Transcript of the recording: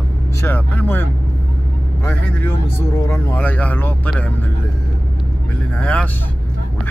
شاب. المهم رايحين اليوم نزوره، رنوا علي أهله، طلع من الانعاش.